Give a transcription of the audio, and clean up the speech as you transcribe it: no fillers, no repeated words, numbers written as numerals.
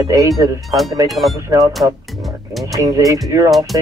Met eten, dus het hangt een beetje vanaf hoe snel het gaat. Maar misschien 7 uur, half 7.